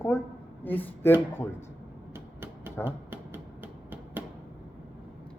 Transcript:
Call is then called. 자.